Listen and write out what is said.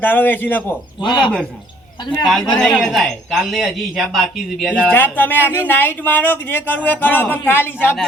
ધારો વેચી નાખો. બરાબર છે. કાલ તો નહીં વેચાય. કાલ નહીં, હજી હિસાબ બાકી છે 2 દાડા. હિસાબ તમે આખી નાઈટ મારો કે જે કરવું એ કરો, પણ કાલ હિસાબ.